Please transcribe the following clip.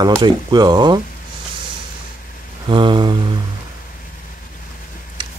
나눠져 있고요.